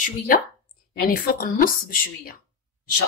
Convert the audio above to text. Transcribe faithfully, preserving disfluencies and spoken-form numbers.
شوية، يعني فوق النص بشوية. ان شاء.